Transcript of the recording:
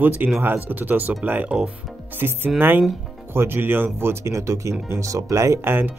Vote Inu has a total supply of 69 quadrillion Vote Inu token in supply, and